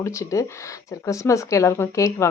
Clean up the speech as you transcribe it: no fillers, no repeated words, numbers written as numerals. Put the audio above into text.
முடிச்சுட்டு சரி கிறிஸ்மஸ்க்கு எல்லாருக்கும் கேக்.